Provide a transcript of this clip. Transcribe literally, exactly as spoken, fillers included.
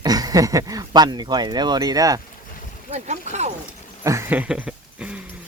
ปั่นข่อยแล้วบ่ดีเด้อ เหมือนคำเข้า